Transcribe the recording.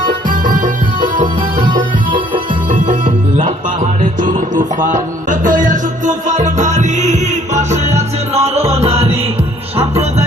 লাল পাহাড়ে জোর তুফান, যতই আসুক তুফান ভারী, পাশে আছে নর নারী, সাম্প্রদায়িক।